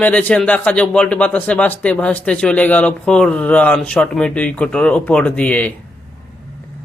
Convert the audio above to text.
মেরেছেন, দেখা যাক বলটি বাতাসে ভাসতে ভাসতে চলে গেল 4 run short mid উইকেটের ওপর দিয়ে।